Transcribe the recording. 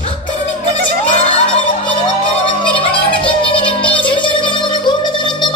അക്കരെ നിക്കണ.